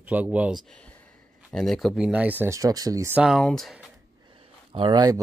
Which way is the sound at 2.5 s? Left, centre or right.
Right.